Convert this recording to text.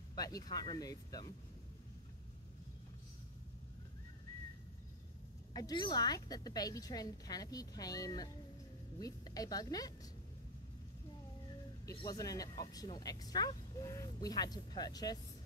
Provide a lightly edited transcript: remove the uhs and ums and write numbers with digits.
But you can't remove them. I do like that the Babytrend canopy came with a bug net. It wasn't an optional extra. We had to purchase.